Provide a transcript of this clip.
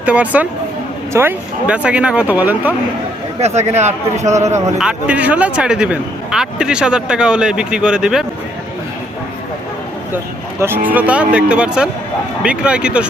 দেখতে পাচ্ছেন ভাই, বেচা কিনা কত বলেন তো? বেচা কিনে 38,000 হলে। 38 হলে ছাড়ে দিবেন। 38,000 টাকা হলে বিক্রি করে দিবে। দর্শক শ্রোতা দেখতে পাচ্ছেন বিক্রয়কৃত।